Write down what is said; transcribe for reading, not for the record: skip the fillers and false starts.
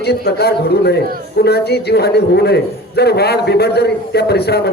प्रकार घडू नये, कुणाची जीवहानी होऊ नये. जर वाघ बिबट जर त्या परिसरामध्ये.